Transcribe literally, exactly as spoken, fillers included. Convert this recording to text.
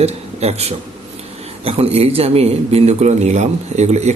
একশো। এখন এই যে আমি বিন্দুগুলো নিলাম, এগুলো।